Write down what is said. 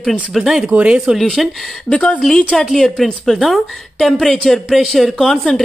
Principal தான் இதுக்கு ஒரே solution. Because Le Chatelier principle தான் temperature, pressure, concentration.